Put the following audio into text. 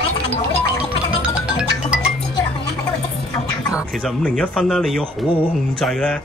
就係冇呢個遊戲規則咧，你哋掉任何一支標落去咧，佢都會即時扣減分。其實501分咧，你要好好控制咧。